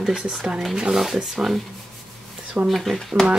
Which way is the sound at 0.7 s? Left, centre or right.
Centre.